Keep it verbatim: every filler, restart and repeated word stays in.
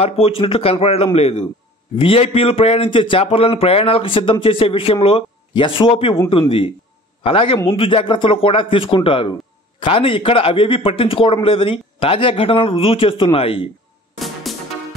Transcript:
మార్పు వచ్చినట్లు కనపడడం లేదు. వీఐపీలు ప్రయాణించే చాపర్లను ప్రయాణాలకు సిద్ధం చేసే విషయంలో ఎస్ఓపి ఉంటుంది. అలాగే ముందు జాగ్రత్తలు కూడా తీసుకుంటారు. కానీ ఇక్కడ అవేవీ పట్టించుకోవడం లేదని తాజా ఘటనలు రుజువు చేస్తున్నాయి.